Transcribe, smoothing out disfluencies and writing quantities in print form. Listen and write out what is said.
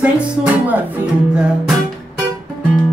Em sua vida.